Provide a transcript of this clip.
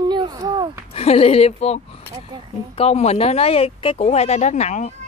L'éléphant. Con mình nó nói cái củ khoai tây đó nặng.